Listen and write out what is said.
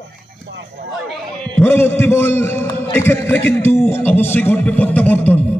পরবর্তী বল, এক্ষেত্রে কিন্তু অবশ্যই ঘটবে প্রত্যাবর্তন।